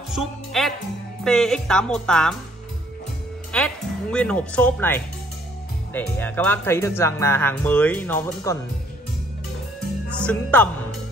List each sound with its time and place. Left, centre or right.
0.1 s speech: centre
3.5 s speech: centre
10.1 s speech: centre